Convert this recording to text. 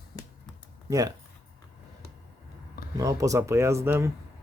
Nie. No, poza pojazdem.